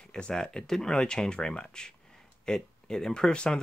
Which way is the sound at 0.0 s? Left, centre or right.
Centre.